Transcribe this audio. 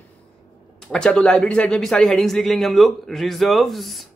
अच्छा, तो liability side में भी सारी हेडिंग्स लिख लेंगे हम लोग। रिजर्व्स।